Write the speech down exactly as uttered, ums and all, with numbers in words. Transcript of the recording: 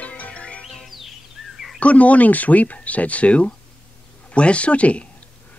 Good morning, Sweep, said Sue. Where's Sooty?